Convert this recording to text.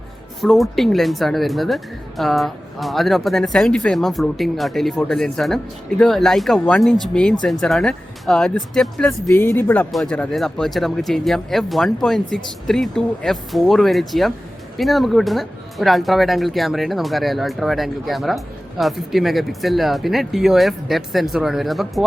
Floating ലെൻസാണ് വരുന്നത്. അതിനൊപ്പം തന്നെ 75 mm floating telephoto ലെൻസാണ്. ഇത് ലൈക്ക 1 ഇഞ്ച് മെയിൻ സെൻസറാണ്. ഇത് സ്റ്റെപ്ലെസ് വേരിയബിൾ അപ്പേർച്ചർ, അതായത് അപ്പേർച്ചർ നമുക്ക് ചേഞ്ച് ചെയ്യാം. f1.6, 3 to f4 വരെ ചെയ്യാം. പിന്നെ നമുക്ക് കിട്ടുന്ന ഒരു ultra wide angle ക്യാമറയുണ്ട്. നമുക്കറിയാലോ, ultra wide angle camera 50 mega pixel. പിന്നെ TOF depth സെൻസറുമാണ് വരുന്നത്. അപ്പോൾ.